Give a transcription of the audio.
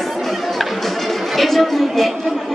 球場内で。